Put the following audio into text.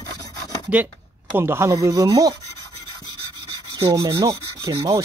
で、今度刃の部分も表面の研磨を。